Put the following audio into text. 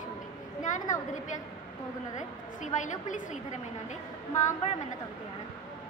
ഞാനിന്ന് അവതരിപ്പിക്കാൻ പോകുന്നത് ശ്രീ വൈലോപ്പിള്ളി ശ്രീധരമേനോന്റെ മാമ്പഴം എന്ന കവിതയാണ്.